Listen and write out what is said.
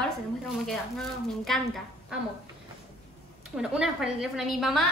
Ahora se les muestro cómo queda. No, me encanta. Amo. Bueno, una es para el teléfono de mi mamá.